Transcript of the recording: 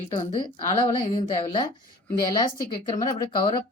வந்து அளவெல்லாம் எதுவும் தேவையில்ல. இந்த எலாஸ்டிக் வைக்கிற மாதிரி அப்படியே கவரப்.